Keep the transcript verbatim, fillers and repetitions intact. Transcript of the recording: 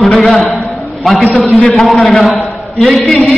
छोड़ेगा, बाकी सब चीजें कौन करेगा? एक ही।